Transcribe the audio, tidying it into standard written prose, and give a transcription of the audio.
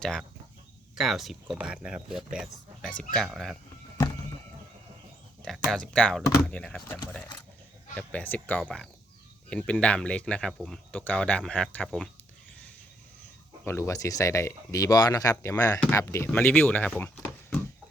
จาก 90 กว่าบาทนะครับเหลือ8 89นะครับ จาก 99หรือเปล่านี่นะครับจำไม่ได้ เหลือ89 บาท เห็นเป็นด้ามเหล็กนะครับผมตัวเก่าด้ามหักครับผม บ่รู้ว่าสิใส่ได้ดีบ่นะครับ เดี๋ยวมาอัปเดตมารีวิวนะครับผม